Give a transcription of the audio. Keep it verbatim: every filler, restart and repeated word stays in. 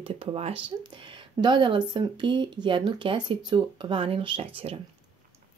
Po vašem. Dodala sam i jednu kesicu vanil šećera.